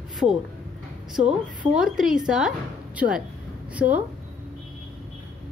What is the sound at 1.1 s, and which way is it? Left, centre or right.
A woman's voice, centre.